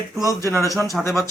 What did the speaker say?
12 generation, সাথে পাচ্ছেন।